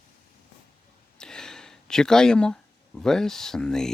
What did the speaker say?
Чекаємо весни.